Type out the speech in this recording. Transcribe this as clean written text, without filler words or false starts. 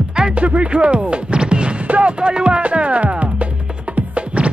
Entropy Crew. Stop, are you out there?